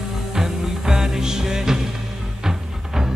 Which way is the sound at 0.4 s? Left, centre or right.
Centre.